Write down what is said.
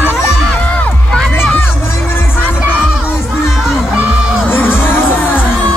Maraming maraming salamat po. Kami po ang SB19.